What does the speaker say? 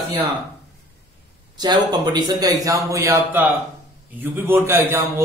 चाहे वो कंपटीशन का एग्जाम हो या आपका यूपी बोर्ड का एग्जाम हो।